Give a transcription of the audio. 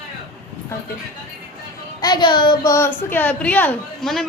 Okay, એ શું કહેવાય, પ્રિયલ મને.